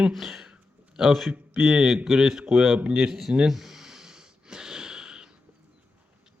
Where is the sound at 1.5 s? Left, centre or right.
Centre.